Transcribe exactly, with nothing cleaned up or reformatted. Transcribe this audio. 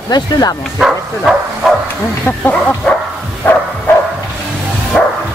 Laisse-le là, mon chéri, laisse-le là.